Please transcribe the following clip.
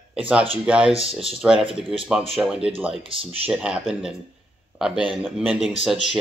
It's not you guys. It's just right after the Goosebumps show ended, like, some shit happened, and I've been mending said shit.